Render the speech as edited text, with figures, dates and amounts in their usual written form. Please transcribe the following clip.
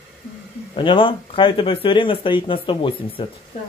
Поняла? Хай у тебе все время стоїть на 180. Так.